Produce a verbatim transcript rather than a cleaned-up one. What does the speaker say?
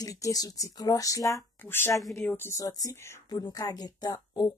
Klike sou ti klòch la pou chak videyo ki soti pou nou ka gentan.